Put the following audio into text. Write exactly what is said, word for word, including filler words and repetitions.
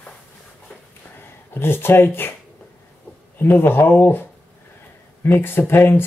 I just take another hole, mix the paint.